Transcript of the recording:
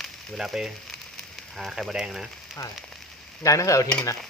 เวลาไปหาไข่มดแดงนะ ใช่ ยายไม่เคยเอาทิ้งนะ